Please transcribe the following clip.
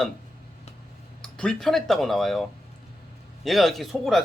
불편했다고 나와요. 얘가 이렇게 속을.